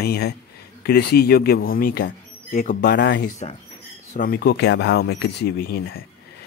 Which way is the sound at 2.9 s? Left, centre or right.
Left.